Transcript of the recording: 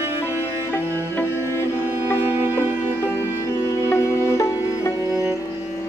(no speech)